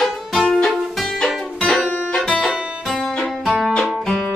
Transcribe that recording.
(no speech)